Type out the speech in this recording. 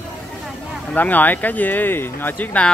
Anh Tâm ngồi cái gì? Ngồi chiếc nào?